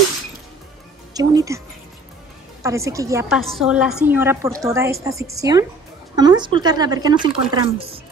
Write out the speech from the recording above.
Qué bonita. Parece que ya pasó la señora por toda esta sección. Vamos a esculcarla a ver qué nos encontramos.